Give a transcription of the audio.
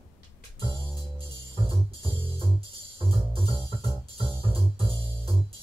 (no speech)